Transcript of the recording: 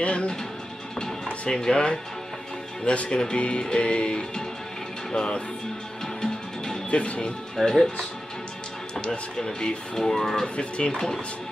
Same guy. And that's going to be a 15. That hits. And that's going to be for 15 points.